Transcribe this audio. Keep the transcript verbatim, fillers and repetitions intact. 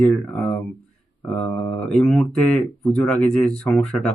এই মুহূর্তে পুজোর আগে যে সমস্যাটা।